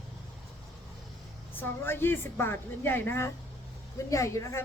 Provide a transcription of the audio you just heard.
220 บาทผืนใหญ่นะคะ ผืนใหญ่อยู่นะคะ